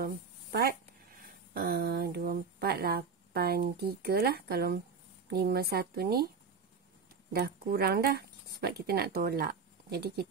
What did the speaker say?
4, 2, 4, 8, 3 lah. Kalau 5, 1 ni dah kurang dah sebab kita nak tolak. Jadi kita